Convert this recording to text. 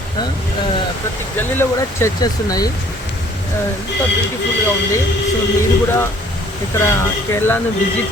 ప్రతి గల్లీలో కూడా చర్చెస్ ఉన్నాయి. ఎంత బ్యూటిఫుల్గా ఉంది. సో మీరు కూడా ఇక్కడ కేరళను విజిట్.